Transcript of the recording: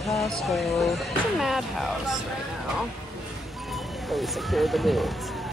Costco. It's a madhouse right now. But we secured the boots.